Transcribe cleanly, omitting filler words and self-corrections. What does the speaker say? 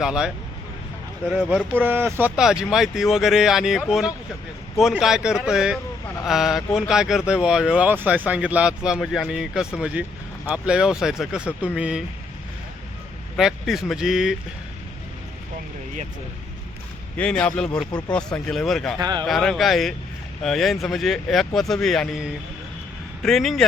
झालाय. तर भरपूर स्वतःची माहिती वगैरे आणि कोण कोण काय करतंय, कोण काय करतंय बुवा, व्यवसाय सांगितला आजचा म्हणजे आणि कसं म्हणजे आपल्या व्यवसायाचं कसं तुम्ही प्रॅक्टिस म्हणजे काँग्रेस याचं. यांनी आपल्याला भरपूर प्रोत्साहन केलंय बरं का. कारण काय आहे, यांचं म्हणजे ॲक्वाचं बी आणि ट्रेनिंग.